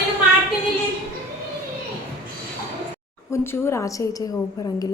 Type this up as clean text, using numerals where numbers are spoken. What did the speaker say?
ಒಂಚೂರು ಆಚೆ ಈಚೆ ಹೋಗಿ ಬರೋಂಗಿಲ್ಲ.